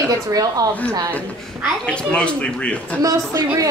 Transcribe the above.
It's real all the time. It's mostly real. It's mostly real.